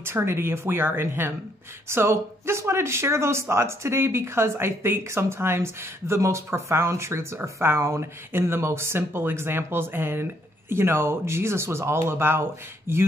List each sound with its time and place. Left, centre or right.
0.0 s speech: right